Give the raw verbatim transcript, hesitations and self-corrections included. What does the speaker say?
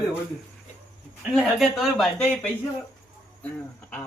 એટલે હગે તોય બાંધે પૈસા. આ.